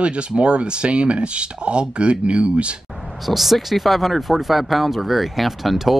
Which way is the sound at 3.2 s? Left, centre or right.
Centre.